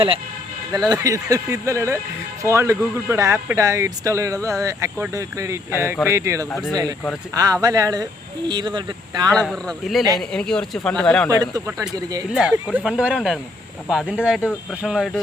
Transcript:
ഇന്നലെയാണ് ഫോണിൽ Google പേയുടെ app install ചെയ്യണത്, അത് അക്കൗണ്ട് ക്രിയേറ്റ് ചെയ്യണത്, മനസ്സിലായില്ലേ? കുറച്ച്. ആ അവനാണ് ഈ ഇരുന്നിട്ട് താളം വിടുന്നത്. ഇല്ല ഇല്ല, എനിക്ക് കുറച്ച് ഫണ്ട് വരാനുണ്ടായിരുന്നു. എടുത്ത് പൊട്ടടിച്ചിരിക്കേ. ഇല്ല, കുറച്ച് ഫണ്ട് വരാനുണ്ടായിരുന്നു. അപ്പോൾ അതിന്റെതായിട്ട് പ്രശ്നങ്ങളായിട്ട്.